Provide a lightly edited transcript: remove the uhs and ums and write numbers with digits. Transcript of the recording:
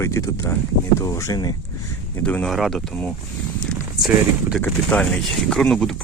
Пройти тут ні до ожини, ні до винограду, тому цей рік буде капітальний. І крону буду.